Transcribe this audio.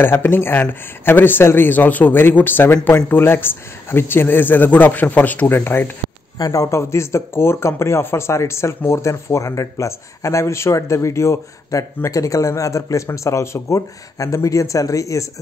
Happening, and average salary is also very good, 7.2 lakhs, which is a good option for a student, right? And out of this, the core company offers are itself more than 400 plus. And I will show at the video that mechanical and other placements are also good, and the median salary is